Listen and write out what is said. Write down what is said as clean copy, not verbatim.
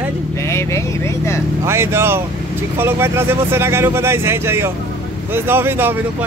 Vem, vem, vem, Dan. Aí, então. Tico falou que vai trazer você na garupa das Red aí, ó. 299 no.